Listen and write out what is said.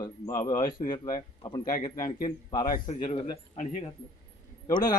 Biosyn घेतला आहे, आपण काय घेतलं आणखीन 12 61 0 घेतलं आणि हे घातलं, एवढं.